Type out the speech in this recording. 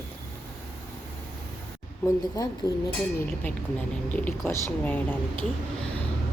ముందుగా గిన్నెలో నీళ్లు పెట్టుకున్నానండి డికాషన్ వేయడానికి.